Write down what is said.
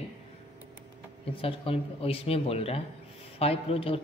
Insert column और इसमें बोल रहा है 5 रोज और।